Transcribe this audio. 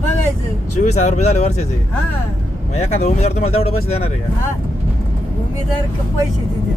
बघायचं. 24,000 रुपये झाले वर्षाचे. हा. मग एखादा उमेदवार तुम्हाला तेवढे पैसे देणार आहे का? हा, उमेदवार पैसे देते.